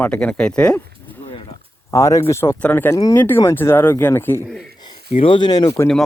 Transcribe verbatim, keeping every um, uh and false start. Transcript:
మాట కనుకైతే ఆరోగ్య సూత్రానికి అన్నింటికి మంచిది ఆరోగ్యానికి. ఈరోజు నేను కొన్ని.